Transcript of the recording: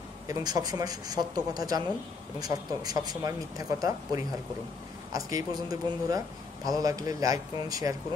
এবং সবসময় সত্য কথা জানুন এবং সবসময় মিথ্যা কথা পরিহার করুন। আজকে এই পর্যন্ত বন্ধুরা, ভালো লাগলে লাইক করুন, শেয়ার করুন।